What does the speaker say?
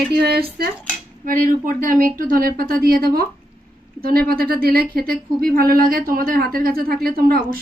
Ready হয়ে এসছে। এবার এর উপর দিয়ে আমি একটু ধনের পাতা দিয়ে দেবো। ধনের পাতাটা দিলে খেতে খুবই ভালো লাগে। তোমাদের হাতের কাছে থাকলে তোমরা অবশ্যই।